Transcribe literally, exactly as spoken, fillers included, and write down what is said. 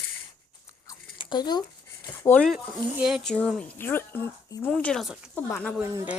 그래도 월 이게 지금 이, 이 봉지라서 조금 많아 보이는데.